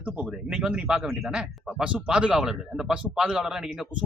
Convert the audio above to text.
போகுது. இன்னைக்கு வந்து நீ பார்க்க வேண்டியதானே? பசு பாதுகாவலர்கள், அந்த பசு பாதுகாவலர்கள் இன்னைக்கு எங்க?